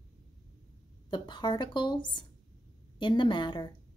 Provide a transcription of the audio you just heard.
The particles in the matter